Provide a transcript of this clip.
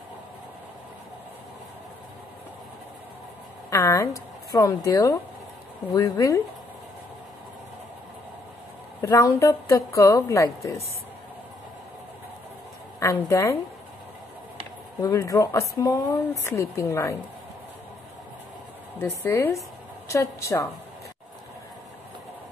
And from there we will round up the curve like this. And then we will draw a small sleeping line. This is Chacha.